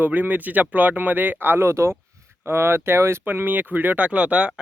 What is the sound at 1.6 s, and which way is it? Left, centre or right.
Speech, right.